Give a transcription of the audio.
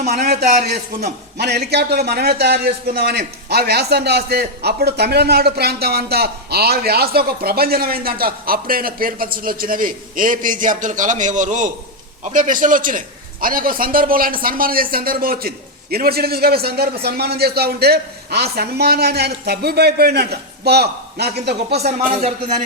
మనమే తయారు చేసుకుందాం, మన హెలికాప్టర్లు మనమే తయారు చేసుకుందామని ఆ వ్యాసం రాస్తే అప్పుడు తమిళనాడు ప్రాంతం అంతా ఆ వ్యాసం ఒక ప్రభంజనమైందంట. అప్పుడైనా పేరు ప్రతిష్టలు వచ్చినవి. ఏపీజే అబ్దుల్ కలాం ఎవరు? అప్పుడే ప్రశ్నలు వచ్చినాయి. అని ఒక సందర్భంలో ఆయన సన్మానం చేసే సందర్భం వచ్చింది. యూనివర్సిటీ తీసుకుపోయే సందర్భం సన్మానం చేస్తూ ఉంటే ఆ సన్మానాన్ని ఆయన తబ్బిబ్బైపోయిందంట. బా, నాకు ఇంత గొప్ప సన్మానం జరుగుతుందని.